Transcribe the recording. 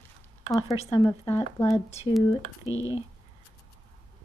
Offer some of that blood to the